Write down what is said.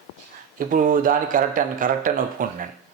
ఇప్పుడు దాన్ని కరెక్ట్ అని ఒప్పుకుంటున్నాను.